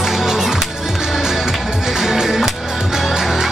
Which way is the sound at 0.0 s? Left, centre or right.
Centre.